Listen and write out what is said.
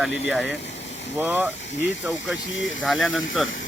आलेली आहे व ही चौकशी झाल्यानंतर.